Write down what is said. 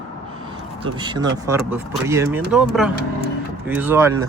Товщина фарби в проємі добра. Візуальних